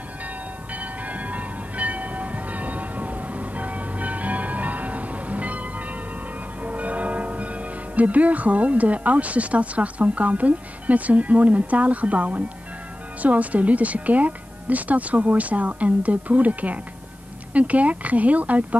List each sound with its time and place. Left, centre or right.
0.7 s train: right
6.6 s speech: right